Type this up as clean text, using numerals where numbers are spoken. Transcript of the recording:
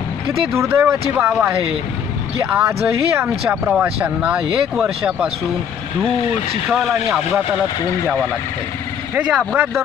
किती दुर्दैवाची बाब आहे की आजही आमच्या प्रवाशांना एक वर्षापासून धूळ, चिखल आणि अपघाताला तोंड द्यावं लागतंय. हे जे अपघात दर